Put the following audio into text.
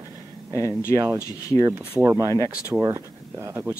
and geology here before my next tour, which